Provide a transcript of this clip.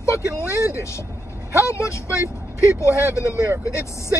Fucking landish. How much faith people have in America. It's sick.